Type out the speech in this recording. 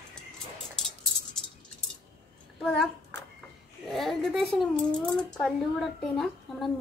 അപ്പോൾ അതാ ഏകദേശം ഇനി 3 കല്ലുകൂടെ ഇട്ടുകഴിഞ്ഞാൽ നമ്മുടെ